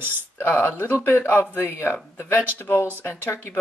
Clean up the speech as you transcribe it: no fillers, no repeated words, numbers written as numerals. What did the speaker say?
A little bit of the vegetables and turkey.